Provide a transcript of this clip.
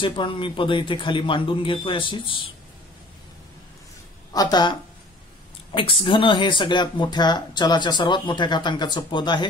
पण मी पद इथे खाली मांडून घेतोय अशीच. आता एक्स घन हे सगळ्यात मोठ्या चलाच्या सर्वात मोठ्या घातांकाचं पद आहे.